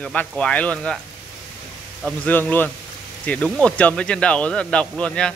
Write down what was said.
Bát quái luôn các bạn. Âm dương luôn. Chỉ đúng một chấm ở trên đầu rất là độc luôn nhá.